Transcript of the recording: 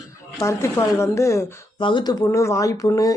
பருத்திப்பால் வந்து வகுத்து புண்ணு, வாய் புண்ணு.